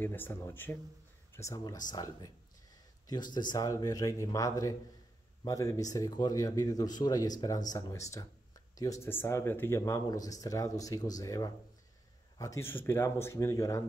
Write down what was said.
En esta noche rezamos la salve. Dios te salve, Reina y Madre, Madre de misericordia, vida y dulzura y esperanza nuestra. Dios te salve, a ti llamamos los desterrados hijos de Eva. A ti suspiramos, gimiendo y llorando.